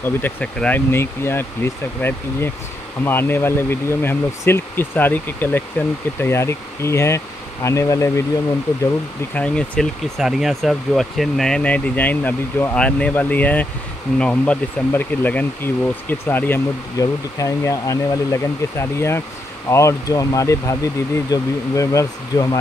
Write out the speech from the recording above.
अभी तक सब्सक्राइब नहीं किया है प्लीज़ सब्सक्राइब कीजिए। हम आने वाले वीडियो में हम लोग सिल्क की साड़ी के कलेक्शन की तैयारी की है, आने वाले वीडियो में उनको ज़रूर दिखाएंगे सिल्क की साड़ियाँ सब जो अच्छे नए नए डिज़ाइन अभी जो आने वाली है नवंबर दिसंबर की लगन की, वो उसकी साड़ी हम लोग ज़रूर दिखाएंगे आने वाली लगन की साड़ियाँ। और जो हमारे भाभी दीदी जो व्यूअर्स जो हमारे।